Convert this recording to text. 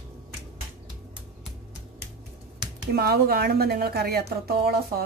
ഈ മാവ് കാണുമ്പോൾ നിങ്ങൾക്കറിയാം എത്രത്തോളം.